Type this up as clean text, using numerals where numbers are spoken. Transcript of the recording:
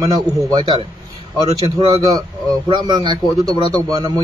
ꯑꯃꯅ ꯎꯍꯧꯕ ꯍꯥꯏꯇꯥꯔꯦ꯫ ꯑꯗꯣ ꯆꯦꯟꯊꯣꯔꯛꯑꯒ ꯍꯨꯔꯥꯟꯕ ꯉꯥꯏꯈꯣ, ꯑꯗꯨ ꯇꯧꯕ꯭ꯔꯥ ꯇꯧꯕꯅ ꯃꯣꯏ꯫